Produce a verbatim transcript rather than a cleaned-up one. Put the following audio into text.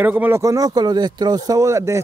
Pero como los conozco, los destrozó,